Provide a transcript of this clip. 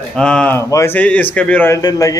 हाँ वैसे ही इसके भी रॉयल्टी लगी।